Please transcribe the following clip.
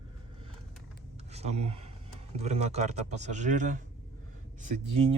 Само дверна карта пасажира, сидіння.